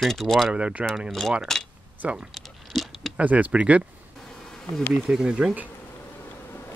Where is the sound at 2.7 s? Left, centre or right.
Centre.